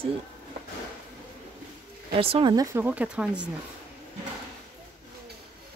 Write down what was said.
Elles sont à 9,99 €.